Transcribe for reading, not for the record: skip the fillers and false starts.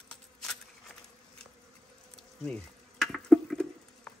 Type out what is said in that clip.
Mire.